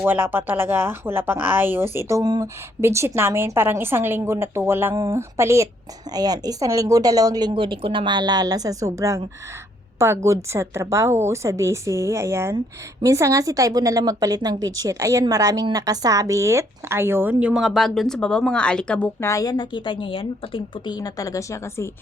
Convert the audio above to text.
Wala pa talaga, wala pang ayos. Itong bedsheet namin, parang isang linggo na to, walang palit. Ayan, isang linggo, 2 linggo, di ko na maalala sa sobrang pagod sa trabaho, sa busy. Ayan. Minsan nga si Taibo na lang magpalit ng bedsheet. Ayan, maraming nakasabit. Ayun, yung mga bag doon sa baba, mga alikabok na. Ayan, nakita nyo yan. Puting-puti na talaga siya kasi.